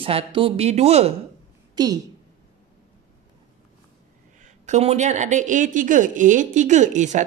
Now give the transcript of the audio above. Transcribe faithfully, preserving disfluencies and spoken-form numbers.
satu, B dua, T. Kemudian ada A tiga, A tiga, A satu.